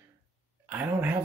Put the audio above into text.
I don't have